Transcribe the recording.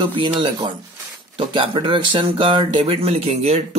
P&L account. तो capital reduction का debit में लिखेंगे।